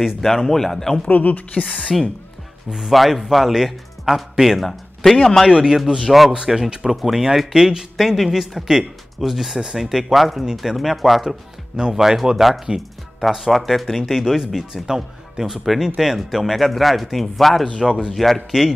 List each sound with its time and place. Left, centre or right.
0.2 s speech: centre
1.0 s a woman's voice: left
1.9 s speech: centre
5.9 s speech: centre
11.2 s speech: centre
17.6 s speech: centre
18.1 s speech: centre